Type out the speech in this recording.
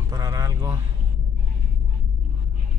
Comprar algo.